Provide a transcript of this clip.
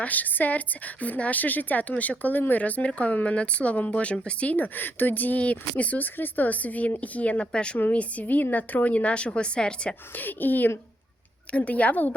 Наше серце, в наше життя, тому що коли ми розмірковуємо над Словом Божим постійно, тоді Ісус Христос, Він є на першому місці, Він на троні нашого серця. І диявол